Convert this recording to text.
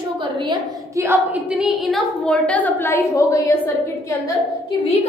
Show कर रही है कि अब इतनी enough voltage apply हो गई है सर्किट के अंदर कि वी।